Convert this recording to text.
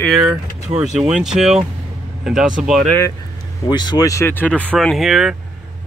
Air towards the windshield, and that's about it. We switch it to the front here.